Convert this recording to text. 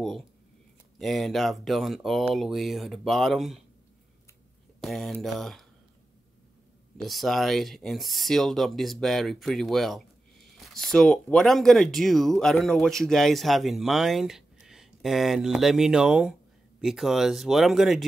And I've done all the way at the bottom and the side and sealed up this battery pretty well. So what I'm gonna do, I don't know what you guys have in mind, and let me know, because what I'm gonna do.